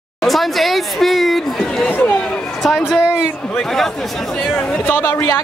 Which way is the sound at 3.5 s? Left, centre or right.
Centre.